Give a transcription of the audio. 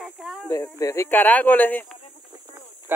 Decí carajo, le decía.